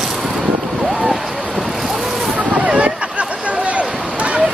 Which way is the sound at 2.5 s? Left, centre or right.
Right.